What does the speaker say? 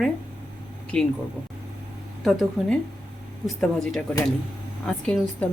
Clean করব। ততক্ষণে উস্তা ভাজিটা করে নিই। আজকের উস্তা।